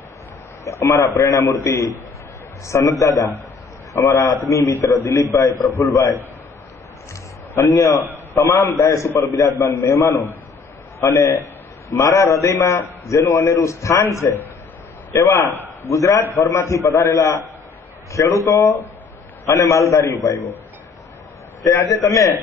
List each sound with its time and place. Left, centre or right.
0.7 s a man's voice: left
7.5 s a man's voice: left
21.6 s a man's voice: left